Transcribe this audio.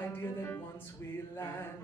Idea that once we land.